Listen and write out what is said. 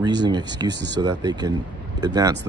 Reasoning excuses so that they can advance.